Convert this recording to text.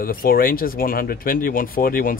The four ranges, 120, 140, 1.